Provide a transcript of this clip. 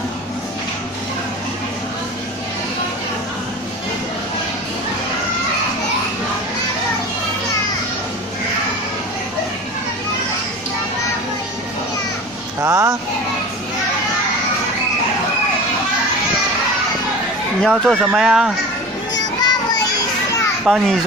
啊？你要做什么呀？帮你。